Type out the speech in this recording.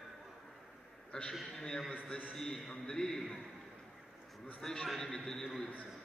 Ашихминой Анастасии Андреевны в настоящее время тренируется.